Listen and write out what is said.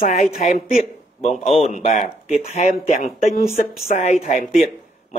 សាយថែមទៀតបងប្អូន។ បាទ គេថែមទាំងទិញសិទ្ធិផ្សាយថែមទៀត។